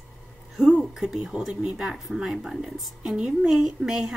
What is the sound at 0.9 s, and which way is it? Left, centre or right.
A woman's voice, centre.